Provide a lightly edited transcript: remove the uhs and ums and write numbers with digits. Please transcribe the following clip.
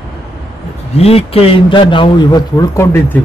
GKಯಿಂದ ನಾವು ಇವತ್ತು ಉಳ್ಕೊಂಡಿದ್ದೀವಿ.